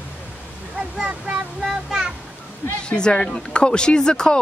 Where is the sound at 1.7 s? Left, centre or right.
Centre.